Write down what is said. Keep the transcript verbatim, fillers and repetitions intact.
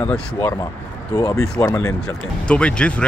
था शवारमा, तो अभी शवारमा लेने चलते हैं। तो भाई जिस।